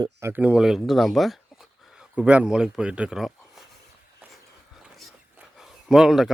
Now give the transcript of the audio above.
அக்னி மூலையிலேருந்து நாம் குபேரன் மூலைக்கு போயிட்டுருக்குறோம். முதல்ல இந்த.